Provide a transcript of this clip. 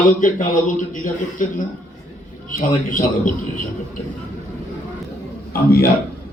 কালোকে কালো বলতে দ্বিধা করতেন না, সাদাকে সাদা বলতে দ্বিধা করতেন না। আমি আর।